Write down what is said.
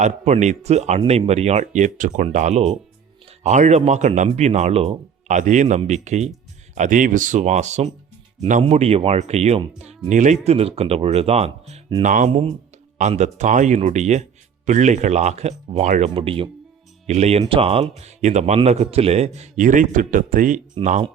அர்ப்பணித்து அன்னை மரியாள் ஏற்றுக்கொண்டாலோ, ஆழமாக நம்பினாலோ, அதே நம்பிக்கை, அதே விசுவாசம் நம்முடைய வாழ்க்கையிலும் நிலைத்து நிற்கின்ற பொழுதுதான் நாமும் அந்த தாயினுடைய பிள்ளைகளாக வாழ முடியும். இல்லையென்றால் இந்த மண்ணகத்திலே இறை திட்டத்தை நாம்